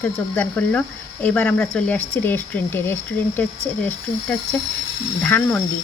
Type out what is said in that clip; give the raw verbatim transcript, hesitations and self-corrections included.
যোগদান করলো। এবার আমরা চলে আসছি রেস্টুরেন্টে। রেস্টুরেন্টে হচ্ছে রেস্টুরেন্টটা হচ্ছে ধানমন্ডি।